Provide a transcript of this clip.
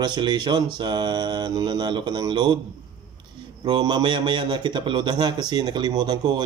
Congratulations sa nung nanalo ka ng load. Pero mamaya-maya na kita paloadan ha kasi nakalimutan ko.